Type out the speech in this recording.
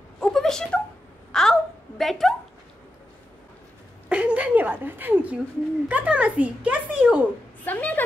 उपविशतु, आओ बैठो। धन्यवादः, thank you. कथमसि, कैसी हो? सम्यक्।